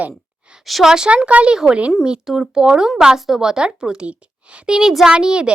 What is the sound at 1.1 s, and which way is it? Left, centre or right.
Speech, right.